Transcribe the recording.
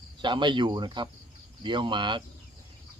จะไม่อยู่นะครับ เดี๋ยวหมา